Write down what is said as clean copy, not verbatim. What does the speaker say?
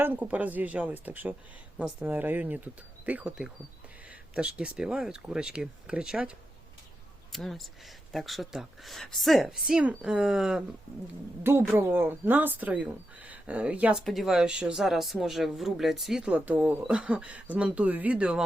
Ранку пороз'їжджались, так що у нас на районі тут тихо-тихо. Пташки співають, курочки кричать. Ось. Так що так. Все, всім доброго настрою. Я сподіваюся, що зараз, може, врублять світло, то змонтую відео вам.